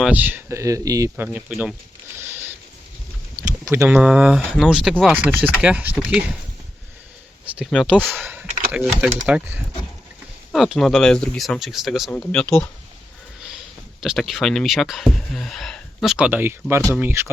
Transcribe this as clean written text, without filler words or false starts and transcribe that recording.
I pewnie pójdą na użytek własny wszystkie sztuki z tych miotów. Także tak. No tu na dole jest drugi samczyk z tego samego miotu. Też taki fajny misiak. No szkoda ich, bardzo mi ich szkoda.